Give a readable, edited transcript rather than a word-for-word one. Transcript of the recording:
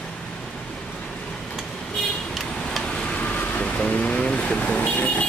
Kencengin, kencengin.